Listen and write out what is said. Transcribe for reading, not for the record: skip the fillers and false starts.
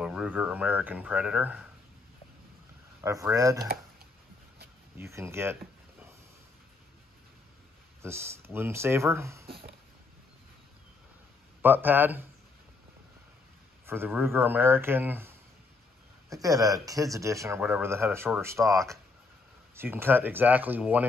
A Ruger American Predator. I've read you can get this Limbsaver butt pad for the Ruger American. I think they had a kids edition or whatever that had a shorter stock. So you can cut exactly 1